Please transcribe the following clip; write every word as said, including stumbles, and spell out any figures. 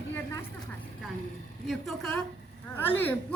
નાસ્તો ખાય. એક તો ખા અલી.